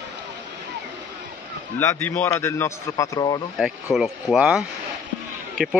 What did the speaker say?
La dimora del nostro patrono. Eccolo qua. Che poi